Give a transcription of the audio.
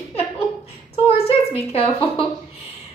Taurus, just be careful.